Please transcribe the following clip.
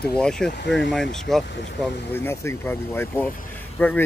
The washer, very minor scuff, it's probably nothing, probably wipe off. Right rear.